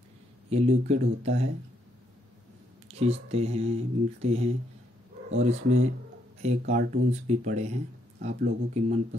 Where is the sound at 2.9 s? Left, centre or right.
Centre.